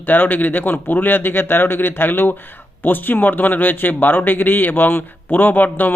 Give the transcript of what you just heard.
13 degree. দেখুন, পুরুলিয়ার দিকে 13 ডিগ্রি থাকলেও পশ্চিম বর্ধমানে রয়েছে 12 ডিগ্রি এবং পূর্ব